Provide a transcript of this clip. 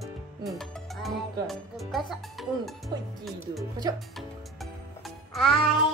うん。もう一回。うん。はい、チーズ。こしょ。